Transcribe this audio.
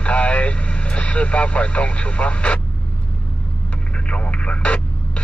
台48拐东出发。转往返。